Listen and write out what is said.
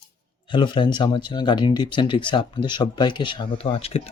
Hello friends, আমার channel gardening tips and ট্রিক্সে আপনাদের সবাইকে স্বাগত। আজকে